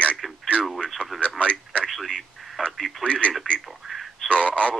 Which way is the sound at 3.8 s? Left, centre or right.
Centre.